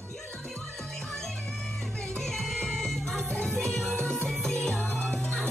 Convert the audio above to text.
You love me, one, love me, only, baby. I'm sexy, oh, sexy, oh.